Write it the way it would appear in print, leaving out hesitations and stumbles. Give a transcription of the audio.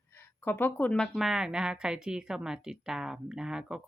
ขอบพระคุณมากๆนะคะ ใครที่เข้ามาติดตามนะคะก็